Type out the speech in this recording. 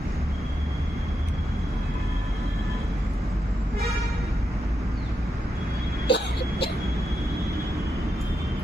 (no speech)